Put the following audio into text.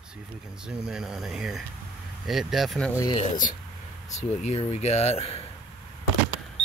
See if we can zoom in on it here. It definitely is. Let's see what year we got.